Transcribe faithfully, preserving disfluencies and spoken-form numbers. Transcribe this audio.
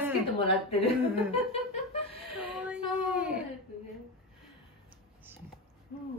助けてもらってる。うんうん。かわいい。そうですね。うん。